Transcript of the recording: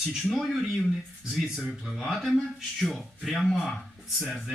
Січною рівні. Звідси випливатиме, що пряма CD.